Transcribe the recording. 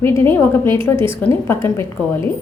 వీటిని ఒక ప్లేట్లో తీసుకొని పక్కన పెట్టుకోవాలి.